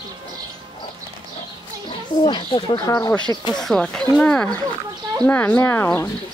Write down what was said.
Ой, какой хороший кусок. На, мяу.